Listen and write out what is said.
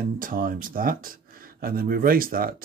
Times that, and then we raise that.